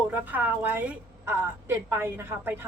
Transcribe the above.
ระพาไว้ เปลี่ยนไปนะคะไปท